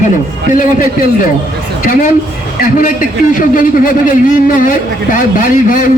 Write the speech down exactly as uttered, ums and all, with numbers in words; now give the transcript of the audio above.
তেলে মাথায় তেল দেওয়া। যেমন এখন একটা কৃষক যদি কোথাও থেকে ঋণ না হয়, তার বাড়ি ঘর।